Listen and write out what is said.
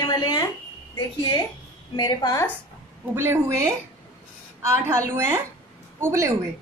वाले हैं। देखिए मेरे पास उबले हुए 8 आलू हैं, उबले हुए।